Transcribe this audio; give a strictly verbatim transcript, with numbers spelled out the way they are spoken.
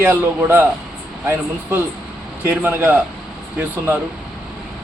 కూడా ఆయన మున్సిపల్ చైర్మన్గా చేస్తున్నారు.